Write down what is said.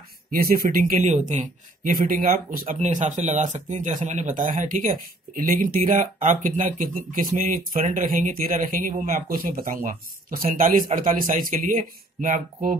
ये सिर्फ फिटिंग के लिए होते हैं। ये फिटिंग आप उस अपने हिसाब से लगा सकते हैं जैसे मैंने बताया है, ठीक है। लेकिन तीरा आप कितना किसमें फ्रंट रखेंगे, तीरा रखेंगे, वो मैं आपको इसमें बताऊंगा। तो 47-48 साइज के लिए मैं आपको